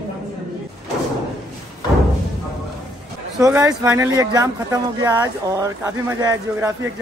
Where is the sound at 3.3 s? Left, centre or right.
Centre.